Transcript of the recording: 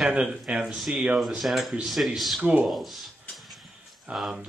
And CEO of the Santa Cruz City Schools.